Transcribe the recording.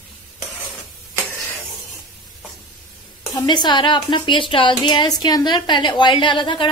हमने सारा अपना पेस्ट डाल दिया है इसके अंदर। पहले ऑयल डाला था।